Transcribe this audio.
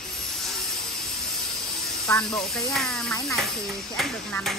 Toàn bộ cái máy này thì sẽ được làm.